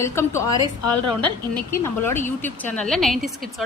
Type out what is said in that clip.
Welcome to RS allrounder. இன்னைக்கு நம்மளோட YouTube சேனலில் 90s கிட்ஸோட.